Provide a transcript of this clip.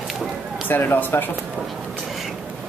Is that at all special?